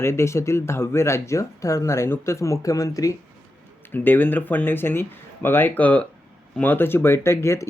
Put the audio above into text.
देशातील 10वे राज्य ठरणार आहे. नुकतंच मुख्यमंत्री देवेंद्र फडणवीस यांनी बघा एक महत्त्वाची बैठक घेत.